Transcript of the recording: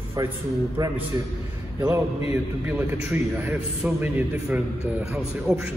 Fight Supremacy allowed me to be like a tree. I have so many different, how say, options.